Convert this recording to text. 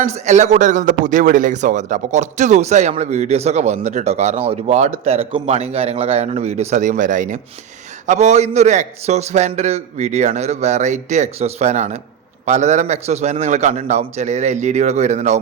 Friends, എല്ലാ കൂട്ടുകാർക്കും ഇന്നത്തെ പുതിയ വീഡിയോയിലേക്ക് സ്വാഗതം. അപ്പോൾ കുറച്ച് ദിവസമായി നമ്മൾ വീഡിയോസൊക്കെ വന്നിട്ട് കേട്ടോ. കാരണം ഒരുപാട് തിരക്കും പണിയും കാര്യങ്ങളൊക്കെ ആയതുകൊണ്ടാണ് വീഡിയോസ് അധികം വരാതിന്. അപ്പോൾ ഇന്നൊരു എക്സോസ് ഫാനിന്റെ ഒരു വീഡിയോ ആണ്. ഒരു വെറൈറ്റി എക്സോസ് ഫാനാണ്. പലതരം എക്സോസ് ഫാൻ നിങ്ങൾ കണ്ടിട്ടുണ്ടാവും. ചില LED കളൊക്കെ വരുന്നുണ്ടാവും.